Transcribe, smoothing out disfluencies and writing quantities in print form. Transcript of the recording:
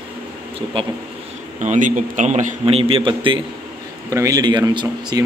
So பார்ப்போம். நான் வந்து இப்போ கிளம்புறேன். மணி இப்போயே 10. அப்புறம் வெயில் அடிக்க ஆரம்பிச்சிடும். சீக்கிரம்.